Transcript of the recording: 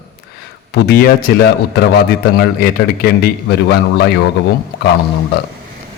പുതിയ ചില ഉത്തരവാദിത്തങ്ങൾ ഏറ്റെടുക്കേണ്ടി വരുവാനുള്ള യോഗവും കാണുന്നുണ്ട്.